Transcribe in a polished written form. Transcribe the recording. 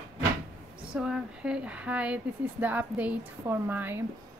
So hi, this is the update for my